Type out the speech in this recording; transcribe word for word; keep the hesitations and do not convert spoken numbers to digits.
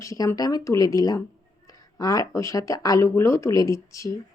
ক্যাপসিকামটা আমি তুলে দিলাম, আর ওর সাথে আলুগুলোও তুলে দিচ্ছি।